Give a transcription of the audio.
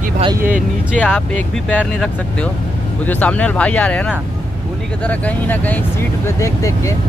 कि भाई ये नीचे आप एक भी पैर नहीं रख सकते हो। वो जो सामने वाले भाई आ रहे हैं ना, उन्हीं की तरह कहीं ना कहीं सीट पे देख देख के।